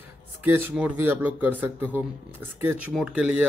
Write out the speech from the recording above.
Sketch mode भी आप लोग कर सकते हो। स्केच मोड के लिए।